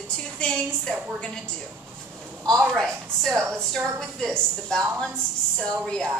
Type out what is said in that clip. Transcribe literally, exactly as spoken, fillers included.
The two things that we're gonna do. All right, so let's start with this, the balanced celeriac.